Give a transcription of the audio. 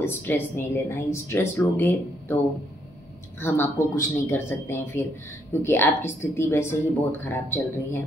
Stress नहीं लेना है। स्ट्रेस लोगे तो हम आपको कुछ नहीं कर सकते हैं फिर, क्योंकि आपकी स्थिति वैसे ही बहुत ख़राब चल रही है।